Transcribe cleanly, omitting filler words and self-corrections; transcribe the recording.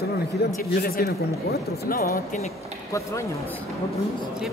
Sí, y eso tiene como 4, ¿sí? No, tiene 4 años. ¿4 años? Sí.